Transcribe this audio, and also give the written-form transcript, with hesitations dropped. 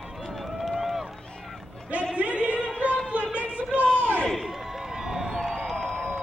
That's 10 hit and front flip. Make some noise!